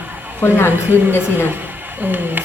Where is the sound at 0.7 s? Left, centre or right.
Right.